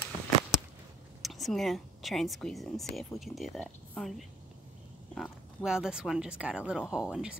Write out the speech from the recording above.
So I'm gonna try and squeeze it and see if we can do that on. Oh, well, this one just got a little hole and just